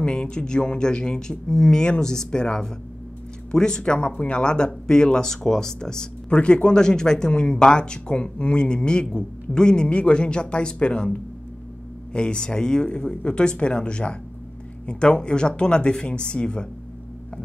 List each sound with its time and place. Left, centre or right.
0.0 s speech: centre
12.1 s speech: centre